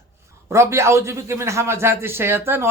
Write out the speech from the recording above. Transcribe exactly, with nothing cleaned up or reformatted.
রব্বি আউযু বিকা মিন হামাযাতি শায়াতান।